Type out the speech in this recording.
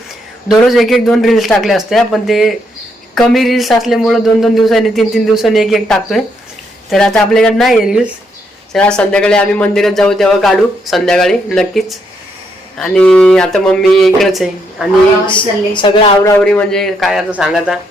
दररोज एक एक दोन रील्स टाकले असते, पण ते कमी रील्स असल्यामुळं दोन दोन दिवसांनी, तीन तीन दिवसांनी एक एक टाकतोय. तर आता आपल्याकडे नाही आहे रील्स. तर आज संध्याकाळी आम्ही मंदिरात जाऊ तेव्हा काढू संध्याकाळी नक्कीच. आणि आता मम्मी इकडेच आहे आणि सगळं आवरावरी म्हणजे काय आता सांगा आता.